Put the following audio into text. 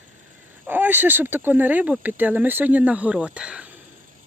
Ой, ще щоб тако на рибу піти, але ми сьогодні на город.